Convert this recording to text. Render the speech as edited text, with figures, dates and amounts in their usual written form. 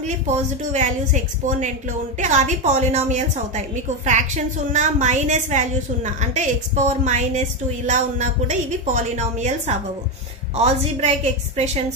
Only positive values ఎక్స్పోనెంట్లో ఉంటే అవి polynomials అవుతాయి. మీకు ఫ్రాక్షన్స్ ఉన్నా మైనస్ వాల్యూస్ ఉన్నా, అంటే X power -2 ఇలా ఉన్నా కూడా ఇవి పాలినామియల్స్ అవ్వవు. Algebraic expressions.